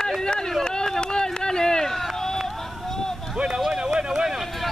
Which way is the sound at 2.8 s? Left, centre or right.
Centre.